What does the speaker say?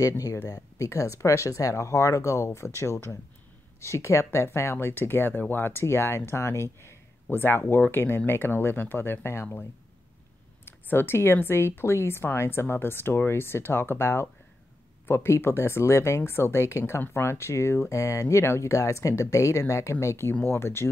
Didn't hear that because Precious had a heart of gold for children. She kept that family together while T.I. and Tiny was out working and making a living for their family. So TMZ, please find some other stories to talk about for people that's living so they can confront you and, you know, you guys can debate, and that can make you more of a